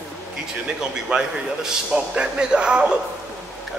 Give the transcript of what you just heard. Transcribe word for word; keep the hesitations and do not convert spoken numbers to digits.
Geechee, nigga gonna be right here. Y'all let's smoke that nigga, holla.